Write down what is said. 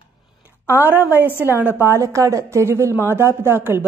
6-ാം വയസ്സിലാണ് പാലക്കാട് തെരുവിൽ മാതാപിതാക്കൾ.